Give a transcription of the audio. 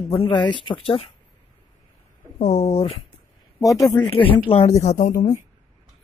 बन रहा है स्ट्रक्चर। और water filtration plant दिखाता हूँ तुम्हें।